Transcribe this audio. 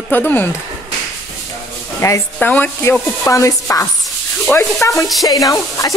Todo mundo. Já estão aqui ocupando o espaço. Hoje não tá muito cheio, não.